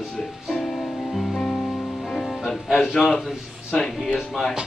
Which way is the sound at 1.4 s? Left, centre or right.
Left.